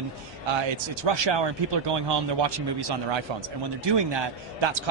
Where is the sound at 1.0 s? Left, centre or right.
Right.